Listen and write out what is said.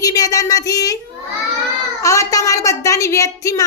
મેદાનમાંથી. હવે તમારે બધાની વેતથી.